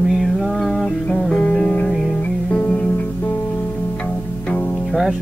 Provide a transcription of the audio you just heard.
Me lost for a million years. Try.